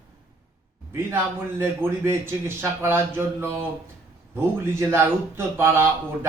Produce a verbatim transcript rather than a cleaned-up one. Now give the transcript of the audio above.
বিনামূল্যে গরিবের চিকিৎসা করার জন্য হুগলি জেলার উত্তরপাড়া ও।